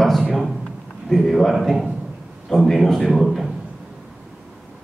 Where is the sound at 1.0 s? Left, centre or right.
Centre.